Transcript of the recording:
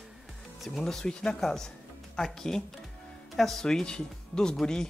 Segunda suíte da casa. Aqui é a suíte dos guri.